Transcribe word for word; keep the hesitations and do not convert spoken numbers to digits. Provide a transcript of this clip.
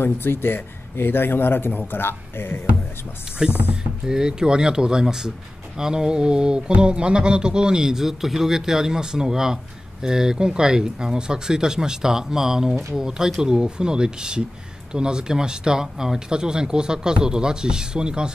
について、えー、代表の荒木の方から、えー、お願いします。はい、えー、今日はありがとうございます。あのこの真ん中のところにずっと広げてありますのが、えー、今回あの作成いたしました、まあ、あのタイトルを負の歴史と名付けました北朝鮮工作活動と拉致失踪に関する。